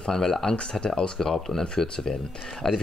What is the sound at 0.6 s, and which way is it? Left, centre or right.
Speech, left.